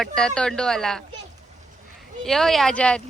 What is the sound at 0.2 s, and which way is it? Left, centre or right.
Speech, centre.